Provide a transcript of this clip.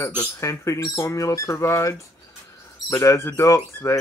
that the handfeeding formula provides. But as adults, they